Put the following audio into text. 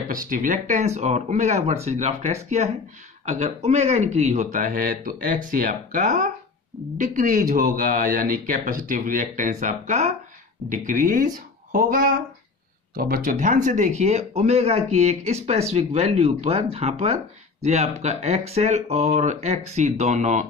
Capacitive reactance और omega versus graph trace किया है। अगर ओमेगा इंक्रीज होता है तो XC आपका डिक्रीज होगा, यानी कैपेसिटिव रिएक्टेंस आपका डिक्रीज होगा। तो अब बच्चों ध्यान से देखिए, ओमेगा की एक स्पेसिफिक वैल्यू पर जहां पर ये आपका XL और XC दोनों।